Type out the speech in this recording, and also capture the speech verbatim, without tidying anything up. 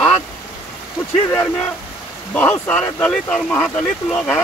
आज कुछ ही देर में बहुत सारे दलित और महादलित लोग हैं।